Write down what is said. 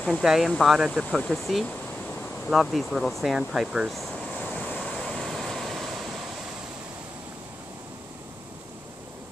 Second day in Barra de Potosi. Love these little sandpipers.